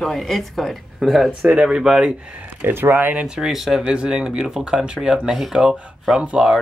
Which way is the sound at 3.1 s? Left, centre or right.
Centre.